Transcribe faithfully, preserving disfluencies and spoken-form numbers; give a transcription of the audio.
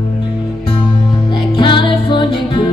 That California.